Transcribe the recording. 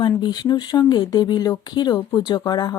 ভগবান বিষ্ণুর সঙ্গে দেবী লক্ষ্মীরও পুজো করা হয়।